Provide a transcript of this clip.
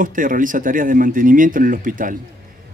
Y realiza tareas de mantenimiento en el hospital.